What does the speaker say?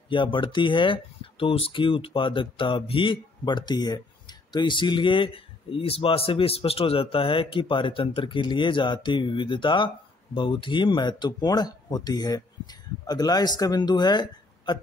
या बढ़ती है तो उसकी उत्पादकता भी बढ़ती है। तो इसीलिए इस बात से भी स्पष्ट हो जाता है कि पारितंत्र के लिए जाति विविधता बहुत ही महत्वपूर्ण होती है। अगला इसका बिंदु है।